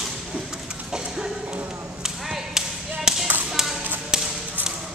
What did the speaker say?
All right, yeah,